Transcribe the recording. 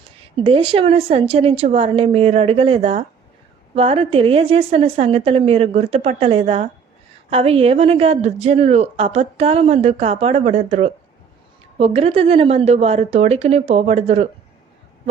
దేశమును సంచరించు వారిని మీరు అడగలేదా? వారు తెలియజేసిన సంగతులు మీరు గుర్తుపట్టలేదా? అవి ఏవనగా దుర్జనులు ఆపత్కాలమందు కాపాడబడుదురు, ఉగ్రత దినమందు వారు తోడుకుని పోబడుదురు.